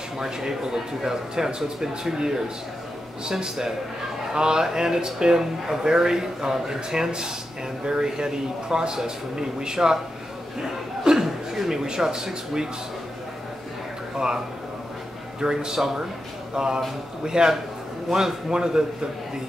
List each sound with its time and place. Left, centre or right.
0.2 s speech: centre
10.6 s chuckle: centre
14.1 s speech: right
15.5 s speech: centre